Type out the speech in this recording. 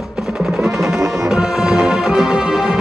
(no speech)